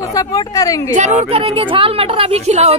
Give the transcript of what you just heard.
Support करेंगे, जरूर करेंगे। झाल मटर अभी खिलाओ।